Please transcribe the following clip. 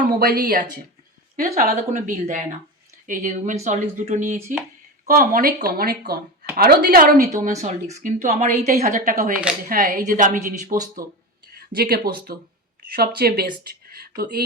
মোবাইলেই আছে, ঠিক আছে, আলাদা কোনো বিল দেয় না। এই যে উমেন্স হরলিক্স দুটো নিয়েছি, কম, অনেক কম, অনেক কম। আরও দিলে আরও নিত উমেন্স হরলিক্স, কিন্তু আমার এইটাই 1000 টাকা হয়ে গেছে। হ্যাঁ, এই যে দামি জিনিস পোস্ত, জেকে পোস্ত সবচেয়ে বেস্ট। তো এই।